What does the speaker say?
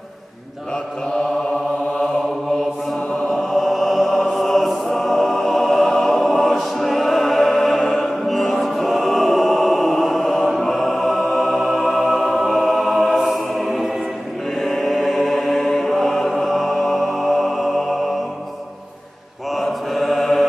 Da.